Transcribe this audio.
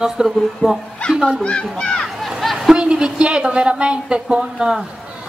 Nostro gruppo fino all'ultimo. Quindi vi chiedo veramente con